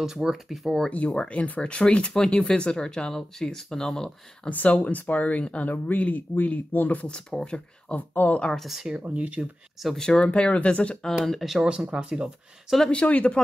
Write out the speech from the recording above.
Work before, you are in for a treat when you visit her channel. She is phenomenal and so inspiring and a really, really wonderful supporter of all artists here on YouTube. So be sure and pay her a visit and show her some crafty love. So let me show you the